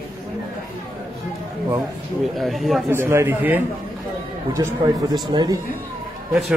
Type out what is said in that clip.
Well, we are here. This lady here. We just prayed for this lady. That's her.